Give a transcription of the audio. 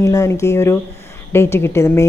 എനിക്ക് ഈ ഒരു ഡേറ്റ് കിട്ടിയത്.